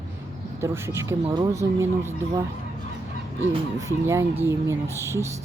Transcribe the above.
Трошечки морозу -2. І в Фінляндії -6.